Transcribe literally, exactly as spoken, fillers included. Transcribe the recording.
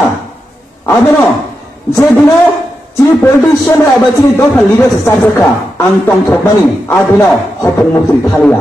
Abono je dino chini politician eba chini dopha leader chajaka ang tongthokmani a dino hopung muktwi thaliya.